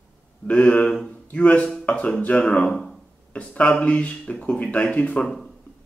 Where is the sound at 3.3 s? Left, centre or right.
Left.